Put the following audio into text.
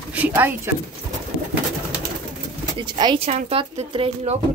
Și aici. Deci aici în toate trei locuri.